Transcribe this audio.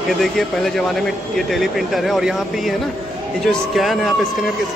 ये देखिए पहले ज़माने में ये टेलीप्रिंटर है और यहाँ पे ये है ना, ये जो स्कैन है, आप स्कैन करके